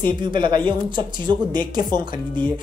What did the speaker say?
CPU पे लगाइए, उन सब चीज़ों को देख के फ़ोन खरीदिए।